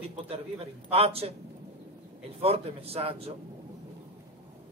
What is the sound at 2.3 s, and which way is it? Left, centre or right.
Speech, right.